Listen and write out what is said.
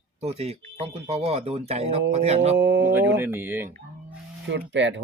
ตัวที่ของคุณพ่อว่าโดนใจเนาะพอเทืองเนาะ มันก็อยู่ในนี่เอง ชุด8